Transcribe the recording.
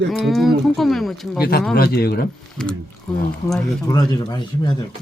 콩고물 무친 이게 다 거구나. 도라지예요, 그럼? 도라지. 이게 도라지를 많이 심어야 될.